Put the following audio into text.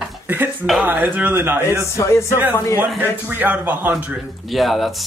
It's not. It's really not. It's so funny. One good tweet out of 100. Yeah, that's.